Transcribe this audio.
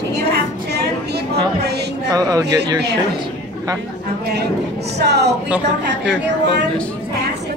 You have 10 people Huh? praying that I'll get your shades. Huh? Okay, so we don't have Here, hold anyone this. Passing.